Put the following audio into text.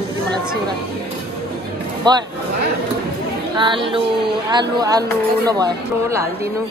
मलाई चिउरा भयो, आलु आलु आलु ल भयो, रोल हालिदिनु।